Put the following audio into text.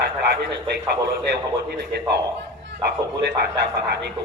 ชาลาที่ 1เป็นขบวนรถเร็วขบวนที่ 172 รับส่งผู้โดยสารจากสถานีสุ